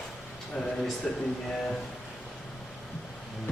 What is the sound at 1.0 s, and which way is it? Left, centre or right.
Speech, left.